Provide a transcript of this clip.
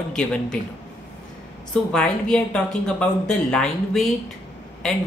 Given below. So while we are talking about the line weight and